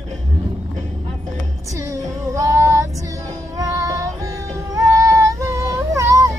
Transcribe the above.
Tura, tura, lura, lura.